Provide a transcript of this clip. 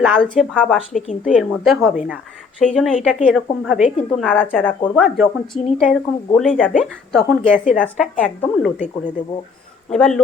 লালচে ভাব আসলে কিন্তু এর মধ্যে হবে না, সেই জন্য এটাকে এরকমভাবে কিন্তু নাড়াচাড়া করবো। আর যখন চিনিটা এরকম গলে যাবে তখন গ্যাসের আঁচটা একদম লোতে করে দেবো। এবার।